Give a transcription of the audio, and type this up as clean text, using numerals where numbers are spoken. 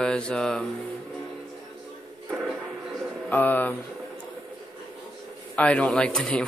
I don't like the name.